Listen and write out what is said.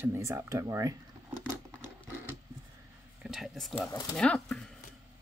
Turn these up, don't worry. I can take this glove off now.